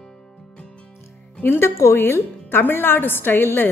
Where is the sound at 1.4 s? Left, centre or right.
Left.